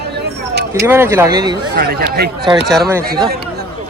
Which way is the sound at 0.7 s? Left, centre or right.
Centre.